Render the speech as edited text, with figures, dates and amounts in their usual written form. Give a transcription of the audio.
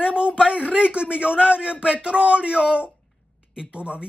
Tenemos un país rico y millonario en petróleo y todavía.